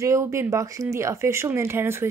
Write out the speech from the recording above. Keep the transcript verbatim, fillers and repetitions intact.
Today we'll be unboxing the official Nintendo Switch.